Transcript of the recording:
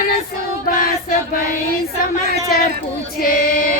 સુભાષભાઈ સમાચાર પૂછે.